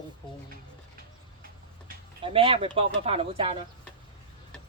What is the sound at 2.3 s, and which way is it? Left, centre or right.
Speech, centre.